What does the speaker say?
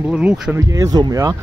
Lūgšanu Jēzum, jā.